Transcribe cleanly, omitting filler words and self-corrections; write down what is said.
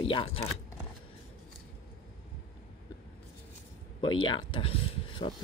Boiata. Boiata.